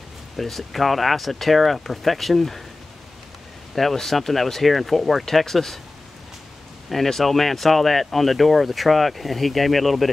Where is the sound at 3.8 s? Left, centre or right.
Centre.